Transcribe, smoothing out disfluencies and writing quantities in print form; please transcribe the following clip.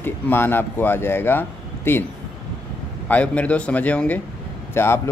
मान आपको आ जाएगा 3। I hope मेरे दोस्त समझे होंगे। तो आप लोग।